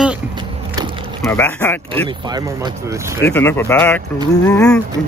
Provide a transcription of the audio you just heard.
My back. Only 5 more months of this shit. Ethan, look, we're back.